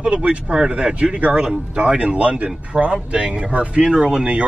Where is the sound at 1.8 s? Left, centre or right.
Right.